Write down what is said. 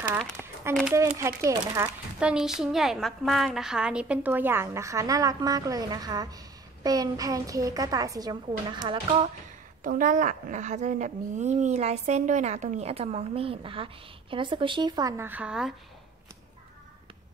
อันนี้จะเป็นแพ็กเกจนะคะ ตัวนี้ชิ้นใหญ่มากๆนะคะ อันนี้เป็นตัวอย่างนะคะ น่ารักมากเลยนะคะ เป็นแพนเค้กกระต่ายสีชมพูนะคะ แล้วก็ ตรงด้านหลังนะคะ จะเป็นแบบนี้ มีลายเส้นด้วยนะ ตรงนี้อาจจะมองไม่เห็นนะคะ เขียนว่า Squishy Fun นะคะ